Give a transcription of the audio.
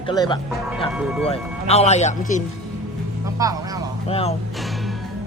ก็เลยแบบอยากดูด้วย เอาอะไรอ่ะไม่กิน น้ำเปล่าไม่เอาหรอ ไม่เอา